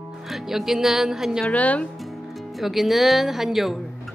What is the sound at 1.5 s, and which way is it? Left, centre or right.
Speech, centre.